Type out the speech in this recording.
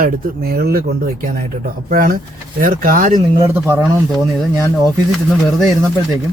എടുത്ത് മേളിൽ കൊണ്ടുവയ്ക്കാനായിട്ട് കേട്ടോ. അപ്പോഴാണ് വേറെ കാര്യം നിങ്ങളടുത്ത് പറയണമെന്ന് തോന്നിയത്. ഞാൻ ഓഫീസിൽ ചെന്ന് വെറുതെ ഇരുന്നപ്പോഴത്തേക്കും